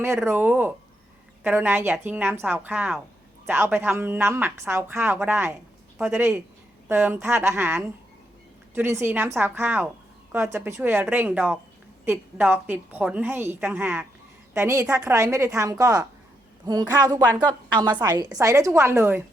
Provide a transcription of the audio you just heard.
ไม่รู้ กรุณาอย่าทิ้งน้ำซาวข้าว จะเอาไปทำน้ำหมักซาวข้าวก็ได้ เพราะจะได้เติมธาตุอาหาร จุลินทรีย์น้ำซาวข้าว ก็จะไปช่วยเร่งดอกติดดอกติดผลให้อีกต่างหาก แต่นี่ถ้าใครไม่ได้ทำก็ หุงข้าวทุกวันก็เอามาใส่ใส่ได้ทุกวันเลย